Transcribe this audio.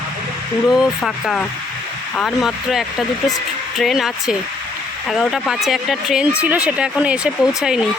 পুরো ফাঁকা। আর মাত্র একটা দুটো ট্রেন আছে। 11টা 5-এ একটা ট্রেন ছিল, সেটা এখনও এসে পৌঁছায়নি।